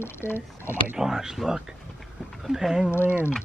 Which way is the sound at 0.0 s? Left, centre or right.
Left.